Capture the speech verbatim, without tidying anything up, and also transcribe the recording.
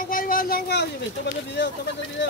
Agua, ahí va el agua. Oye, está el video, está el video.